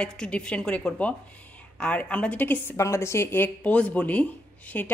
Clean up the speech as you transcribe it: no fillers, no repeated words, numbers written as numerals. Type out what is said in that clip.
একটু ডিফারেন্ট করে করব। আর আমরা যেটাকে বাংলাদেশে এগ পোচ বলি, সেটা।